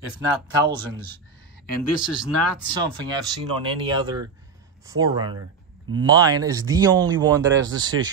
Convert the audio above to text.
if not thousands. And this is not something I've seen on any other 4Runner. Mine is the only one that has this issue.